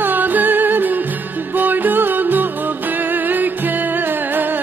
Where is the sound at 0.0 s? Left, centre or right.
Right.